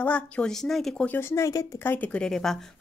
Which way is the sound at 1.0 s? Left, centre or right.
Left.